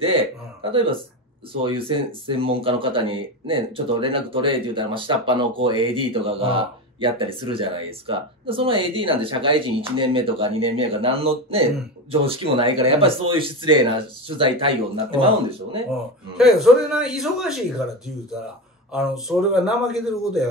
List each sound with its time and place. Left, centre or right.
0.0 s a man's voice: centre
16.3 s a man's voice: centre
18.9 s a man's voice: centre